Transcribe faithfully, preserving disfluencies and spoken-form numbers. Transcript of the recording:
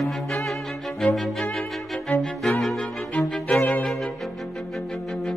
(no speech)